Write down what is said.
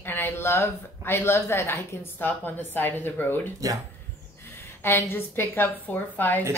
And I love that I can stop on the side of the road. Yeah. And just pick up 4 or 5